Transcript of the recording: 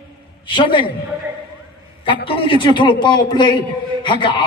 Shaneng. Katkum ki jingïathuhlypa U Blei ha ka